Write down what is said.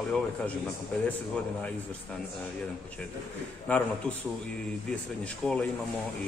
Ali ovo je, kažem, nakon 50 godina izvrstan jedan početak. Naravno, tu su i dvije srednje škole imamo i